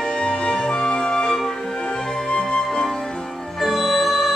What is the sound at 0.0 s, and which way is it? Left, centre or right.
Music, centre.